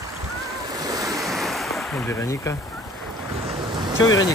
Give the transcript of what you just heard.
Вон Вероника. Че, Вероника?